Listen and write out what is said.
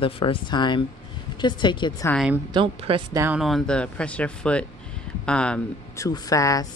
The first time, just take your time. Don't press down on the presser foot too fast.